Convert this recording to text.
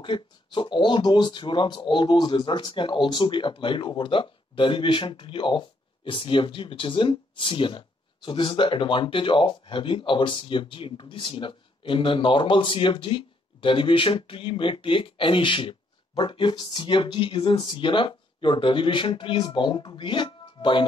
Okay, so all those theorems, all those results can also be applied over the derivation tree of a CFG which is in CNF. So this is the advantage of having our CFG into the CNF. In a normal CFG, derivation tree may take any shape, but if CFG is in CNF, your derivation tree is bound to be a binary.